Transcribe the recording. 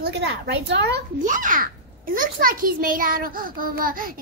Look at that, right, Zara? Yeah. It looks like he's made out of a